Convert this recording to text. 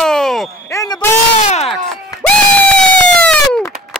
In the box! Woo!